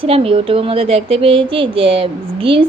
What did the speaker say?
ইউটিউবের মধ্যে দেখতে পেয়েছি যে গ্রিন।